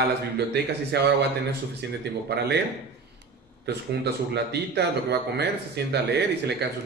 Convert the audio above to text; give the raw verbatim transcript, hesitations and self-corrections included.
A las bibliotecas y dice, ahora voy a tener suficiente tiempo para leer. Entonces junta sus latitas, lo que va a comer, se sienta a leer y se le caen sus